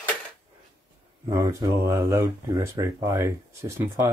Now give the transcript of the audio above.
Now it will load the Raspberry Pi system file.